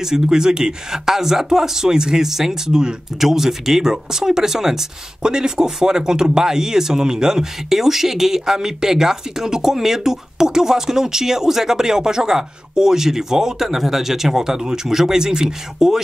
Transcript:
Com isso aqui. As atuações recentes do Joseph Gabriel são impressionantes. Quando ele ficou fora contra o Bahia, se eu não me engano, eu cheguei a me pegar ficando com medo porque o Vasco não tinha o Zé Gabriel para jogar. Hoje ele volta, na verdade já tinha voltado no último jogo, mas enfim, hoje